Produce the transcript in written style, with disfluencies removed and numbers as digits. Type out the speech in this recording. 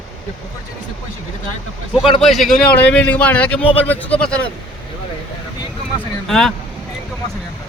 ते फुकटचे नुसते पैसे घेत आहेत ना पैसे. फुकट पैसे घेऊन एवढ्या बिल्डिंग बांधायला की मोबाईल मध्ये सुद्धा बसणार. किती इन्कम असेल यांना? हा. किती इन्कम असेल यांना?